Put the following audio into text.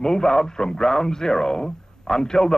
Move out from ground zero until the